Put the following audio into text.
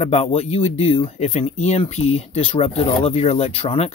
About what you would do if an EMP disrupted all of your electronics.